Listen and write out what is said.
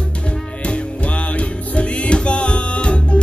And while you sleep on.